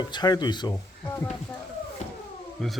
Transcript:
차에도 있어. 어, 맞아. 은수.